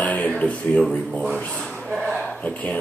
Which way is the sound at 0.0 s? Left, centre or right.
Left.